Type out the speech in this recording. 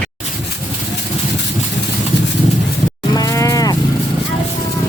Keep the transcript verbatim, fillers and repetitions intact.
มาก